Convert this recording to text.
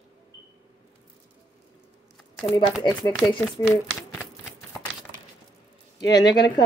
Tell me about the expectation, Spirit. Yeah, and they're going to come.